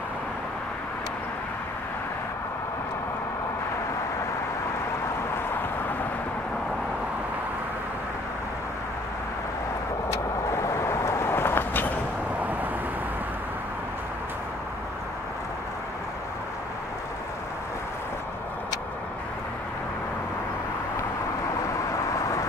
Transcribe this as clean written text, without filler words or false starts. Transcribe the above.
(no speech)